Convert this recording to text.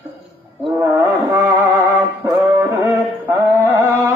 वहाँ पर।